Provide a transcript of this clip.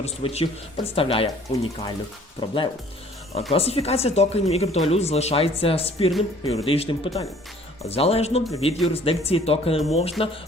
Користувачів представляє унікальну проблему. Класифікація токенів і криптовалют залишається спірним юридичним питанням. Залежно від юрисдикції токени можна